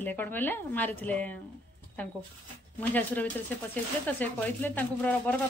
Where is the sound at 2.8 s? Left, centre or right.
Centre.